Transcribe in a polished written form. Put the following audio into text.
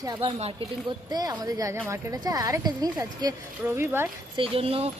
আবার মার্কেটিং করতে, আমাদের যা যা মার্কেট আছে। আরেকটা জিনিস, আজকে রবিবার, সেই জন্য।